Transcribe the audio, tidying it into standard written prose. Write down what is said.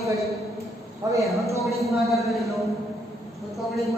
કરી. હવે એનો ચોકડી ગુણાકાર કરી લો. તો ચોકડી.